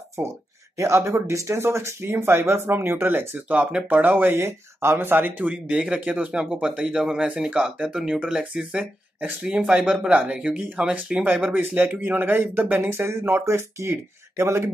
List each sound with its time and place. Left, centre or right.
0.2 s speech: right
0.7 s speech: right
3.3 s speech: right
5.5 s speech: centre
11.2 s speech: right